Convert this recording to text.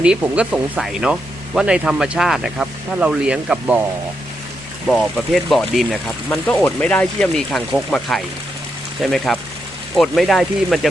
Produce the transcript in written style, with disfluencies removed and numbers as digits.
นี้ผมก็สงสัยเนาะว่าในธรรมชาตินะครับ ถ้าเราเลี้ยงกับบ่อประเภทบ่อดินนะครับ มันก็อดไม่ได้ที่จะมีคางคกมาไข่ ใช่ไหมครับ อดไม่ได้ที่มันจะ